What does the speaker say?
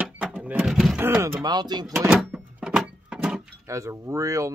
And then the mounting plate has a real